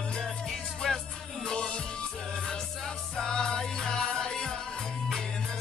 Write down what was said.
The east, west, to north, to the south side. In the